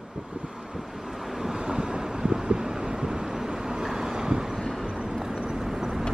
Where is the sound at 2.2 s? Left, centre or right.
Centre.